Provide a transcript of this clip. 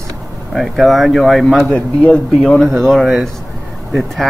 Right? Cada año hay más de 10 billones de dólares de tax.